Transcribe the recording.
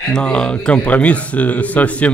На компромисс со всем.